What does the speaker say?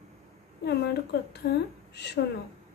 আমার কথা শোনো।